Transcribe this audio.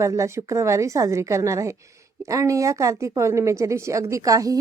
शुक्रवारी साजरी करणार आहे. आणि या कार्तिक पौर्णिमेच्या दिवशी अगदी काही.